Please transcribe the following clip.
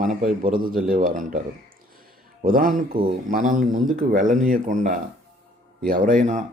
మనపై బురద జల్లేవారు ఉంటారు. ఉదాహరణకు మనల్ని ముందుకు వెళ్ళనీయకుండా ఎవరైనా.